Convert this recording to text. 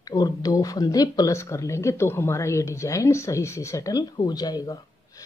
और 2 फंदे प्लस कर लेंगे तो हमारा ये डिजाइन सही से सेटल हो जाएगा।